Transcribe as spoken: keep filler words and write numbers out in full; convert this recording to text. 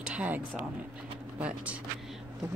Tags on it, but the